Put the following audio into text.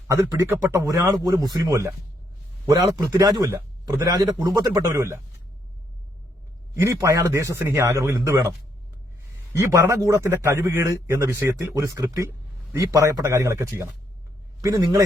അതിൽ പിടിക്കപ്പെട്ട ഒരാൾ പോലും മുസ്ലിമുമല്ല, ഒരാൾ പൃഥ്വിരാജുമല്ല, പൃഥ്വിരാജിന്റെ കുടുംബത്തിൽപ്പെട്ടവരുമല്ല. ഇനിയിപ്പോ അയാൾ ദേശസ്നേഹി ആകണമെങ്കിൽ എന്ത് വേണം? ഈ ഭരണകൂടത്തിന്റെ കഴിവുകേട് എന്ന വിഷയത്തിൽ ഒരു സ്ക്രിപ്റ്റിൽ ഈ പറയപ്പെട്ട കാര്യങ്ങളൊക്കെ ചെയ്യണം. പിന്നെ നിങ്ങളെ